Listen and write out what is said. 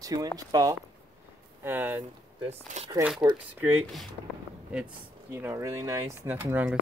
2-inch ball, and this crank works great. It's, you know, really nice, nothing wrong with